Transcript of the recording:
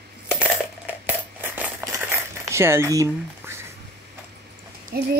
Shalim.